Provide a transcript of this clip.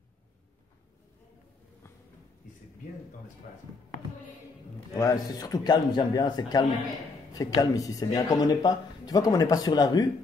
Et c'est bien dans l'espace. Ouais, c'est surtout calme, j'aime bien, c'est calme. C'est calme ici, c'est bien. Comme on n'est pas, tu vois, comme on n'est pas sur la rue.